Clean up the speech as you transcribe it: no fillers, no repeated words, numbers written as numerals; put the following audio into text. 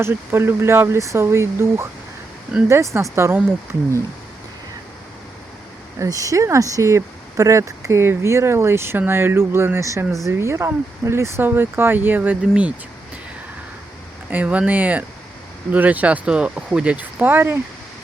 Кажуть, полюбляв лісовий дух, десь на старому пні. Ще наші предки вірили, що найулюбленішим звіром лісовика є ведмідь. І вони дуже часто ходять в парі.